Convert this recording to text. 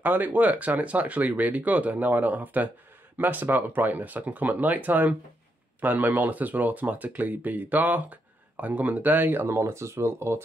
And it works, and it's actually really good. And now I don't have to mess about with brightness. I can come at night time and my monitors will automatically be dark. I can come in the day and the monitors will